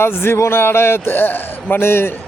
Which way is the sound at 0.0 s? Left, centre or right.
Left.